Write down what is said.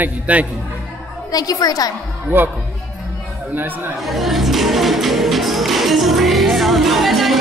Thank you, thank you. Thank you for your time. You're welcome. Have a nice night.